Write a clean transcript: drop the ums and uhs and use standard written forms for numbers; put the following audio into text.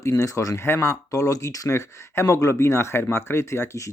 Innych schorzeń hematologicznych, hemoglobina, hematokryt jakiś.